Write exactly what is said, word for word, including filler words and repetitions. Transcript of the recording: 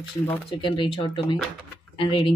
Box. You can reach out to me and reading.